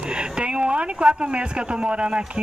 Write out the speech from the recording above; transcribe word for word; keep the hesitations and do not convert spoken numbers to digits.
Tem um ano e quatro meses que eu tô morando aqui.